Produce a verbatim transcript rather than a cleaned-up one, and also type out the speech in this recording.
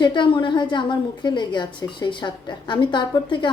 সেটা মনে হয় যে আমার মুখে লেগে আছে সেই স্বাদটা। আমি তারপর থেকে।